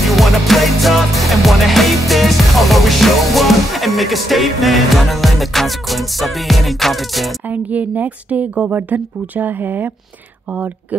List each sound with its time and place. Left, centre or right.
0.0 s music: centre
7.4 s a woman's voice: right